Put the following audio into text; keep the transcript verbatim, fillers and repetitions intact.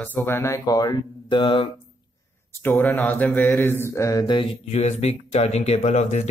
So when I called the store and asked them where is uh, the U S B charging cable of this